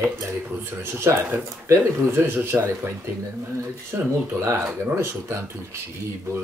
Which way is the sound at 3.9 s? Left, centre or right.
Right.